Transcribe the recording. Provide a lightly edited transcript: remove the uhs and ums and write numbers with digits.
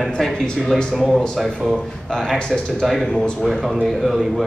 And thank you to Lisa Moore also for access to David Moore's work on the early work.